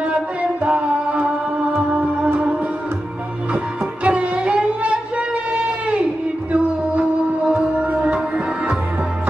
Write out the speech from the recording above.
Verdade. Crê em Angelito.